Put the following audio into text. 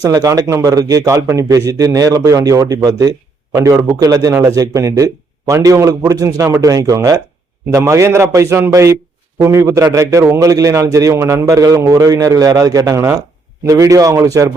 Contact number இருக்குது. கால் பண்ணி பேசிட்டு நேரில் போய் வண்டியை ஓட்டி பார்த்து வண்டியோட புக் எல்லாத்தையும் நல்லா செக் பண்ணிட்டு வண்டி உங்களுக்கு பிடிச்சிருந்துச்சுன்னா மட்டும் வாங்கிக்கோங்க. இந்த Mahindra bison by Bhoomiputra tractor உங்களுக்கு இல்லைனாலும் சரி, உங்கள் நண்பர்கள், உங்கள் உறவினர்கள் யாராவது கேட்டாங்கன்னா இந்த வீடியோ அவங்களுக்கு ஷேர்.